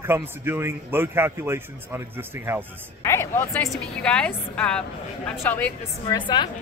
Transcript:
Comes to doing load calculations on existing houses. All right, well, it's nice to meet you guys. I'm Shelby, this is Marissa.